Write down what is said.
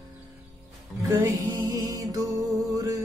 कहीं दूर।